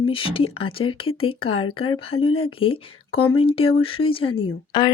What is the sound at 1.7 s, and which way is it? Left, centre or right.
Speech, left.